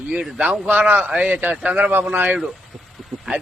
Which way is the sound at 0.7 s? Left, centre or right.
Right.